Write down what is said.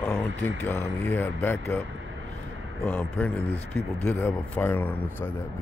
I don't think he had backup. Apparently, these people did have a firearm inside that.